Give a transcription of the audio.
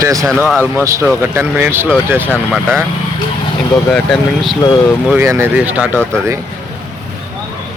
చేశాను. ఆల్మోస్ట్ ఒక 10 మినిట్స్లో వచ్చేసాను అనమాట. ఇంకొక 10 మినిట్స్లో మూవీ అనేది స్టార్ట్ అవుతుంది.